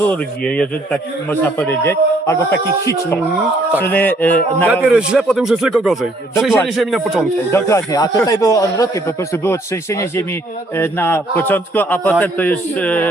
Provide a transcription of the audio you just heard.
Dramaturgię, jeżeli tak można powiedzieć, albo taki Hitchcock, czyli Najpierw jest źle, potem już jest tylko gorzej. Trzęsienie ziemi na początku. Dokładnie, a tutaj było odwrotnie, po prostu było trzęsienie ziemi na początku, a potem to już.